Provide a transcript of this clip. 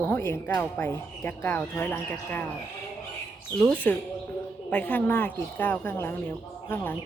เฮาเองก้าวไปจักก้าวถอยหลังจักก้าว รู้สึก ไปข้างหน้ากี่ก้าวข้างหลังเหนียวข้างหลัง